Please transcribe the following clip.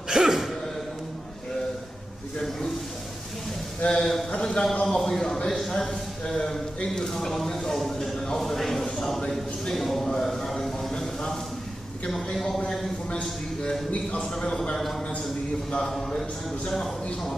Ik ben benieuwd. Hartelijk dank allemaal voor jullie aanwezigheid. 1 uur gaan de monumenten open en een hoop we staan een beetje te springen om naar de monumenten te gaan. Ik heb nog één opmerking voor mensen die niet als vrijwilliger bij het monument zijn die hier vandaag aanwezig zijn. Er zijn nog iets nog.